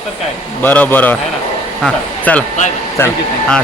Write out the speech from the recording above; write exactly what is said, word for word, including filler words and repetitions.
तर काय? बरोबर बरोबर. आहे ना? हां, चला. Bye bye. चला, हां.